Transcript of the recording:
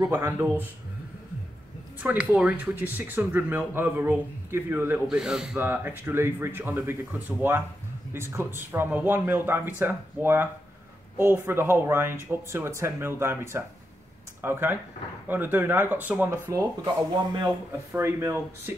Rubber handles, 24 inch, which is 600 mil overall, give you a little bit of extra leverage on the bigger cuts of wire. This cuts from a 1 mil diameter wire all through the whole range up to a 10 mil diameter. Okay, what I'm going to do now, I've got some on the floor. We've got a 1 mil, a 3 mil, 6